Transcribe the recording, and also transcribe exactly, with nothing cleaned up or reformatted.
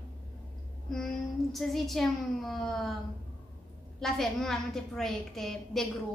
Mm, să zicem, uh, la fel, mult mai multe proiecte de grup.